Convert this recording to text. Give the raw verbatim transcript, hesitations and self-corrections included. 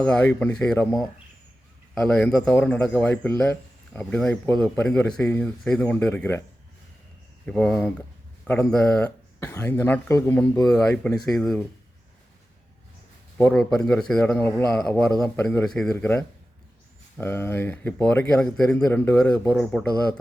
ஆய்வு பணி செய்கிறோமோ அதில் எந்த தவறும் நடக்க வாய்ப்பில்லை. அப்படி தான் இப்போது பரிந்துரை செய் செய்து கொண்டு இருக்கிறேன். இப்போ கடந்த ஐந்து நாட்களுக்கு முன்பு ஆய்வு பணி செய்து போர்வெல் பரிந்துரை செய்த இடங்களெல்லாம் அவ்வாறு தான் பரிந்துரை செய்திருக்கிறேன். இப்போ வரைக்கும் எனக்கு தெரிந்து ரெண்டு பேர் போர்வெல் போட்டதாக.